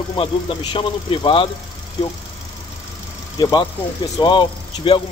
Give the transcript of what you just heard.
Alguma dúvida, me chama no privado, que eu debato com o pessoal. Se tiver alguma